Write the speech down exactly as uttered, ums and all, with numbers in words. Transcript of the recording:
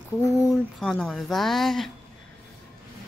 Cool, prendre un verre.